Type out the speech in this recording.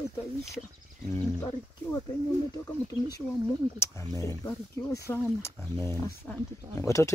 Itaisha. Ubarikiwe penye umetoka, mtumishi wa Mungu. Amen. Ubarikiwe sana. Amen. Asante Baba. Watoto.